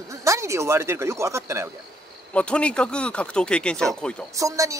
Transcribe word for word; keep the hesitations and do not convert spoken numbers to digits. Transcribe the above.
何で呼ばれてるかよく分かってないわけ。まあ、とにかく格闘経験者が来いと。そんなに。